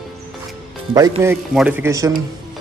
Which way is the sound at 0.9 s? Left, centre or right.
Centre.